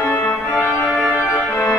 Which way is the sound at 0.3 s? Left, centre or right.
Left.